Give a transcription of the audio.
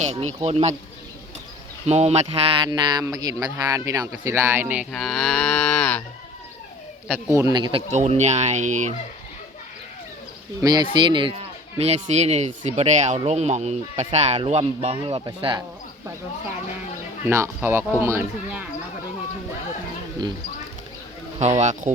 ขกมีคนมาโมมาทานน้ำมากินมาทานพี่น้องก็สิหลายแน่ค่ะ ตระกูลน่ะตระกูลใหญ่ แม่ยายซีนี่ แม่ยายซีนี่สิบ่ได้เอาลงหม่องปราสาทรวมบ่ หรือว่าปราสาท ไปปราสาทใหญ่ เนาะ เพราะว่าคู่มื้อ มันสิยากเนาะ บ่ได้เฮ็ดหัวเฮ็ดหยัง เพราะว่าคู่